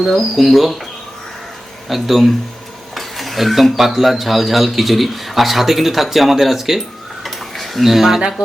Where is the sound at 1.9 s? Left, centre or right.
Centre.